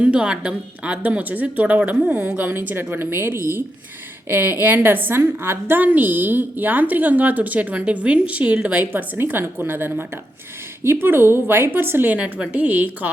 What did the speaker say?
ముందు అద్దం వచ్చేసి తుడవడము గమనించినటువంటి మేరీ యాండర్సన్ అద్దాన్ని యాంత్రికంగా తుడిచేటువంటి విండ్ షీల్డ్ వైపర్స్ని కనుక్కున్నదనమాట. ఇప్పుడు వైపర్స్ లేనటువంటి